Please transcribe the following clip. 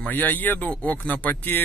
Я еду, окна потеют.